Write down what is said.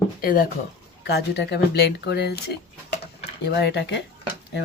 এ দেখো, কাজুটাকে আমি ব্লেন্ড করে এনেছি। এবার এটাকে।